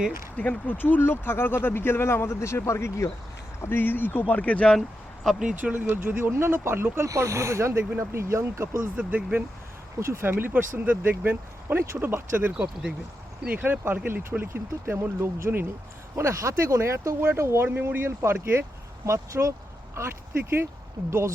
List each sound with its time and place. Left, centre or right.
0.7 s speech: left
3.6 s speech: left
4.8 s speech: centre
5.4 s speech: centre
5.7 s speech: right
7.1 s speech: right
9.0 s speech: right
10.0 s speech: right
11.7 s speech: right
12.5 s speech: centre
13.5 s speech: right
19.0 s speech: right
20.0 s speech: right